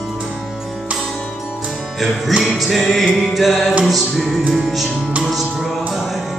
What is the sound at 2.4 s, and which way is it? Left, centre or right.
Music, centre.